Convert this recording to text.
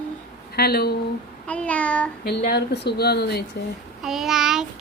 Hello. Hello. എല്ലാവർക്കും സുഖമാണെന്ന് ചോദിച്ചേ.